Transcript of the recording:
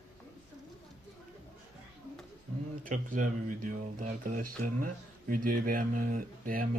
Çok güzel bir video oldu arkadaşlarına. Videoyu beğenme.